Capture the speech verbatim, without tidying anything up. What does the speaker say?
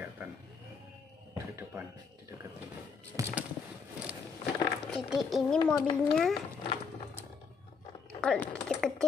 Kelihatan ke depan, dideketin. Jadi ini mobilnya kalau kecil.